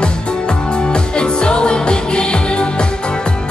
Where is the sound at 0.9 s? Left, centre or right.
Left.